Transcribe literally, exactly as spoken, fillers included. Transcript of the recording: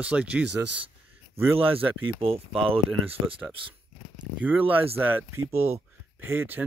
Just like Jesus, realized that people followed in his footsteps. He realized that people pay attention.